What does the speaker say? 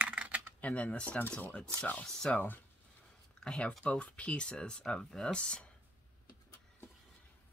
And then the stencil itself. So I have both pieces of this.